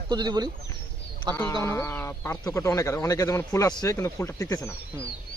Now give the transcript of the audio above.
যদি বলি পার্থক্য কেমন হবে? পার্থক্যটা অনেক আছে। অনেকে যেমন ফুল আসছে কিন্তু ফুলটা টিকতেছে না।